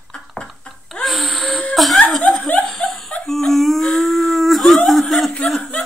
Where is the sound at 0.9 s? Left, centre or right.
Centre.